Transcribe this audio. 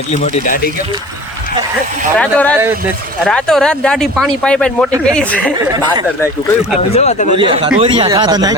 એટલી મોટી દાઢી કેમ? રાતો રાત, રાતો રાત દાઢી પાણી પાઈ પાઈ મોટી કરી છે. ખાતર નાખ્યું. કયું ખાતર? જો તમે. ખાતર.